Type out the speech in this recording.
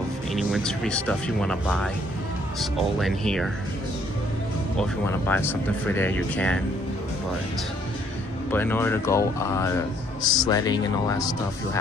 Any wintery stuff you want to buy, it's all in here. Or if you want to buy something for there, you can. But in order to go sledding and all that stuff, you'll have